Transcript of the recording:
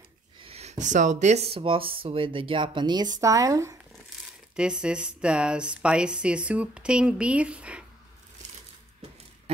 So this was with the Japanese style. This is the spicy soup thing beef.